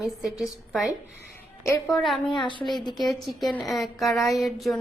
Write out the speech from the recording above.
Satisfy. এরপর আমি আসলে এদিকে চিকেন কড়াইয়ের জন্য।